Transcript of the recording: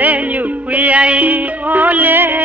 ညုခွေရိုင်အိုလေ။